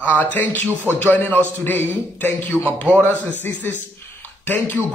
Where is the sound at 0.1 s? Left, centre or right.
Centre.